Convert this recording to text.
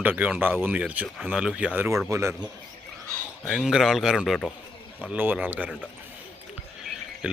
ബുദ്ധിമുട്ടൊക്കെ ഉണ്ടാകുമെന്ന് വിചാരിച്ചു. എന്നാലും യാതൊരു കുഴപ്പമില്ലായിരുന്നു. ഭയങ്കര ആൾക്കാരുണ്ട് കേട്ടോ, നല്ലപോലെ ആൾക്കാരുണ്ട്.